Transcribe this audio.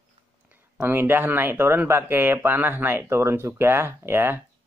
Memindah naik turun pakai panah naik turun juga ya.